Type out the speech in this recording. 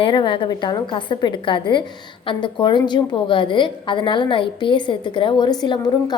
நேரம் வேக விட்டாலும் கசப்பு எடுக்காது, அந்த குழஞ்சும் போகாது. அதனால் நான் இப்பயே சேர்த்துக்கிறேன். ஒரு சில முருங்கைக்காய்.